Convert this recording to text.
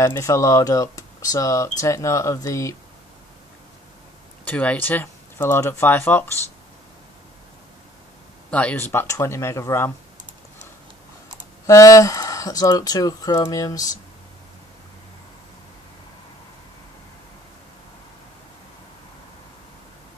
If I load up, so take note of the 280. If I load up Firefox, that uses about 20 meg of RAM. Let's load up two Chromiums.